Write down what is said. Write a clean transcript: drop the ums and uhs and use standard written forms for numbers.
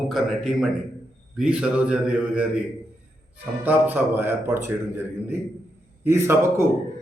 ప్రముఖ నటీమణి బి సరోజాదేవి గారి సంతాప సభ ఏర్పాటు చేయడం జరిగింది. ఈ సభకు